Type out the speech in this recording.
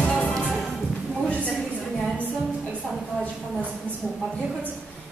Мы очень сильно извиняемся. Александр Николаевич Афанасьев не смог подъехать.